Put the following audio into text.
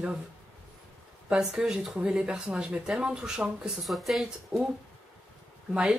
Love. Parce que j'ai trouvé les personnages mais tellement touchants, que ce soit Tate ou Miles.